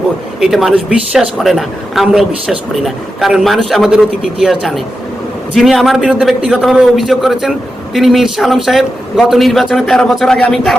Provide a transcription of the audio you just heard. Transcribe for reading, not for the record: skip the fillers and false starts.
এটা মানুষ বিশ্বাস করে না, আমরাও বিশ্বাস করি না, কারণ মানুষ আমাদের অতীত ইতিহাস জানে। যিনি আমার বিরুদ্ধে ব্যক্তিগতভাবে অভিযোগ করেছেন তিনি মীর শাহ আলম সাহেব। গত নির্বাচনে 13 বছর আগে আমি তার